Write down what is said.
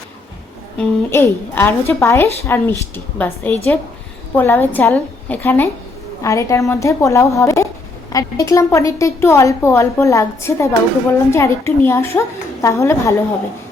এই আর হচ্ছে পায়েস আর মিষ্টি, বাস। এই যে পোলাওয়ের চাল এখানে, আর এটার মধ্যে পোলাও হবে। আর দেখলাম পনিরটা একটু অল্প অল্প লাগছে, তাই বাবুকে বললাম যে আর একটু নিয়ে আসো, তাহলে ভালো হবে।